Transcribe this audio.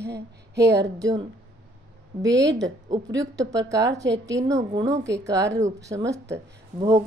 हैं। हे अर्जुन, वेद उपर्युक्त प्रकार से तीनों गुणों के कार्य रूप समस्त भोगों।